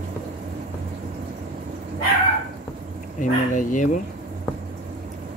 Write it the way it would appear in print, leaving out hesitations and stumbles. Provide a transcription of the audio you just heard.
Ahí me la llevo.